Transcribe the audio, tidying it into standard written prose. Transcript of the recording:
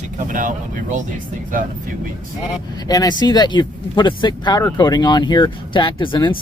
Coming out when we roll these things out in a few weeks. And I see that you've put a thick powder coating on here to act as an